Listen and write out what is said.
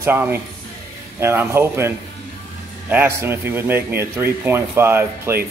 Tommy, and I'm hoping, asked him if he would make me a 3.5 plate.